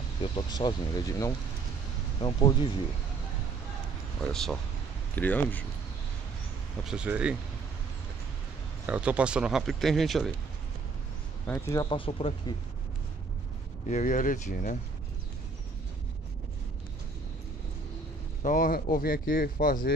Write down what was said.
Eu tô aqui sozinho, o Ledi não pôde vir. Olha só, aquele anjo. Dá pra vocês verem aí? Eu tô passando rápido que tem gente ali. A gente já passou por aqui. E eu e a Ledi, né? Então eu vim aqui fazer.